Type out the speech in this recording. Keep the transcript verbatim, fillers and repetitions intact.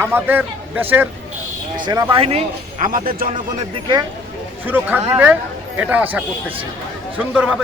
আমাদের দেশের সেনাবাহিনী আমাদের জনগণের দিকে সুরক্ষা দিবে, এটা আশা করতেছি সুন্দরভাবে।